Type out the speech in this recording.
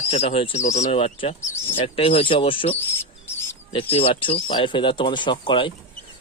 বাচ্চাটা হয়েছে লোটনের বাচ্চা, একটাই হয়েছে অবশ্য, দেখতেই পাচ্ছ। পায়ের ফেদার তোমাদের শখ করাই।